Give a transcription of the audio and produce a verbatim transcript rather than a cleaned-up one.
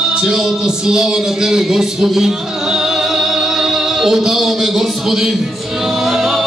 Цялата слава на Тебе, Господи. Отдаваме, Господи.